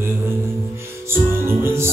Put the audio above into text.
Swallowing.